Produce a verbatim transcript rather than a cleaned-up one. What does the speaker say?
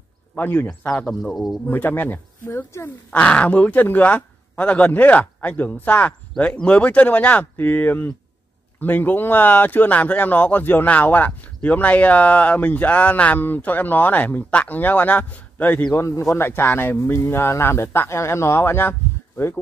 Bao nhiêu nhỉ? Xa tầm độ mấy trăm mét nhỉ? Mười bước chân. À, mười bước chân ngựa. Hóa ra gần thế à? Anh tưởng xa. Đấy, mười bước chân các bạn nhá. Thì mình cũng chưa làm cho em nó con diều nào các bạn ạ. Thì hôm nay mình sẽ làm cho em nó này, mình tặng nhá các bạn nhá. Đây thì con con đại trà này mình làm để tặng em em nó các bạn nhá. Đấy cũng.